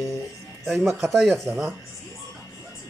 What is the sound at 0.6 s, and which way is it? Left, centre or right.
Speech, centre.